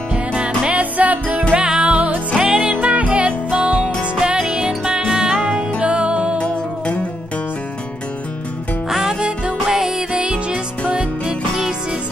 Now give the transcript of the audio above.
And I mess up the routes, head in my headphones, studying my idols. I bet the way they just put the pieces.